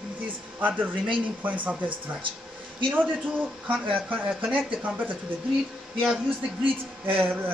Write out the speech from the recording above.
Are the remaining points of the structure. In order to connect the converter to the grid, we have used the grid.